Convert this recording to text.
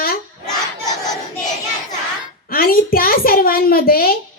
आणि त्या सर्वांमध्ये.